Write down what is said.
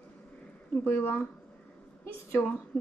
Было. И все.